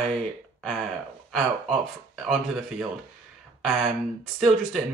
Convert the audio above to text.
Out off onto the field. Still just didn't.